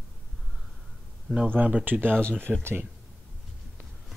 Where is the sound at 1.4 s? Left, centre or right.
Right.